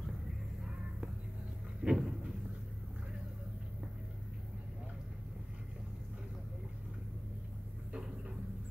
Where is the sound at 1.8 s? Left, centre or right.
Centre.